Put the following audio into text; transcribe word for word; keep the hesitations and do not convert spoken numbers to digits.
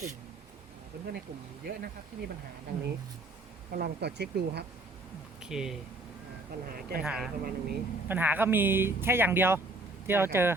กลุ่มเพื่อนๆในกลุ่มเยอะนะครับ ที่มีปัญหาดังนี้ ก็ลองตรวจเช็คดูครับ โอเค อ่าปัญหาแก้ไขประมาณตรงนี้ ปัญหาก็มีแค่อย่างเดียวที่เราเจอ